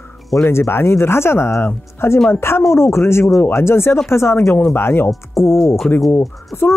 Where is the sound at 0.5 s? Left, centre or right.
Left.